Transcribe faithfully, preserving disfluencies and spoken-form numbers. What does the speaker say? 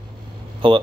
Hello.